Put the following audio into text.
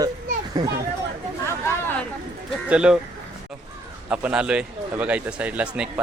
चलो, आपण आलोय. हे बघा, इथं साईडला स्नेक.